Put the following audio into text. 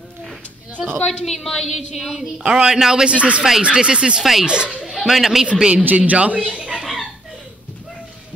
Subscribe to me, my YouTube. Alright, now this is his face. This is his face. Moan at me for being ginger.